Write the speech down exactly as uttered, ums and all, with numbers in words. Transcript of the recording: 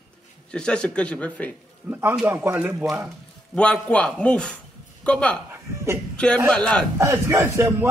Je sais ce que je vais faire. On doit encore aller boire. Boire quoi? Mouf. Comment? Tu es malade. Est-ce que c'est moi?